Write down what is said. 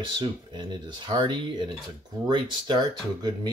Soup, and it is hearty, and it's a great start to a good meal.